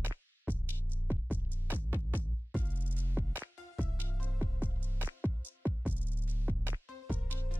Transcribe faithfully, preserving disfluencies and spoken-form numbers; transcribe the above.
(no speech)